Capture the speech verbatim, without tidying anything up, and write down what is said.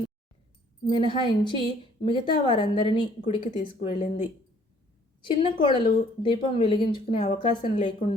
మినహాయించి మిగతా వారందరినీ గుడికి తీసుకువెళ్ళింది. చిన్న కోడలు దీపం వెలిగించుకునే అవకాశం లేకుండా.